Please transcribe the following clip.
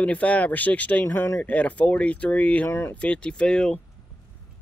75 or 1600 at a 4350 fill.